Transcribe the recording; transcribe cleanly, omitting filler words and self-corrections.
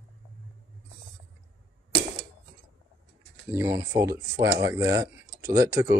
And you want to fold it flat like that. So that took a